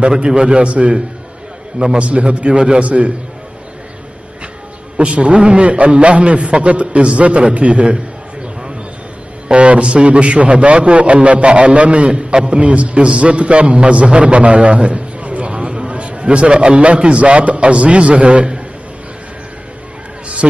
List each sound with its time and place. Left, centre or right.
0.4 s a man's voice: right
2.0 s a man's voice: right
2.4 s a man's voice: right
2.8 s a man's voice: right
4.9 s a man's voice: right
9.5 s a man's voice: right
12.1 s a man's voice: right